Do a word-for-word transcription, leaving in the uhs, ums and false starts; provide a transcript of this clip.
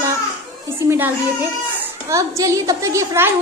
इसी में डाल दिए थे। अब चलिए तब तक ये फ्राई।